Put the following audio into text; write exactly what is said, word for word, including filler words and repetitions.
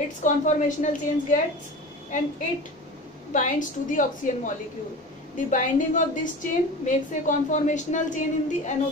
Its conformational change gets and it binds to the oxygen molecule. The binding of this chain makes a conformational change in the N O.